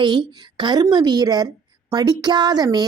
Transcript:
கரும வீரர், படிக்காத.